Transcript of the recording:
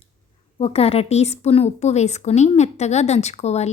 ఒక అర tea spoon ఉప్పు వేసుకుని మెత్తగా దంచుకోవాలి.